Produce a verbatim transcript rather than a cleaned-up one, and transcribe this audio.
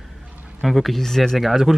Und wirklich sehr, sehr geil. Also guckt